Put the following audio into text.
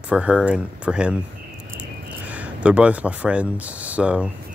For her and for him. They're both my friends, so.